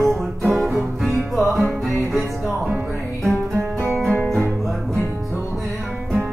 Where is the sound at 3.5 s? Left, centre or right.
Right.